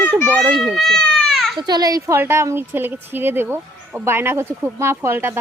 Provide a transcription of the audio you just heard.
একটু বড়ই হয়েছে। তো চলো এই ফলটা আমি ছেলেকে ছিঁড়ে দেবো, ও বায়না করছে খুব, মা ফলটা দাও।